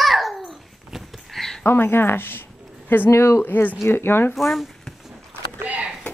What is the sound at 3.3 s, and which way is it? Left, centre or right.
Speech, left.